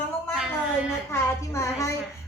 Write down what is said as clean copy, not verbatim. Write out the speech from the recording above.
มากๆเลยนะคะที่มาให้